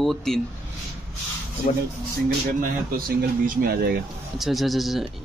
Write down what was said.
2 3। Single करना है तो सिंगल बीच में आ जाएगा। अच्छा।